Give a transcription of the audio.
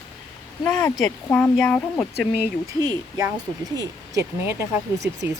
หน้า 7 ความยาวทั้งหมดจะมีอยู่ที่ยาวสุดอยู่ที่ 7 เมตรนะคะ คือ 14